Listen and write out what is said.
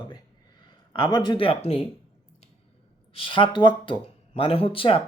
হবে। আবার যদি আপনি 7 ওয়াক্ত, মানে হচ্ছে।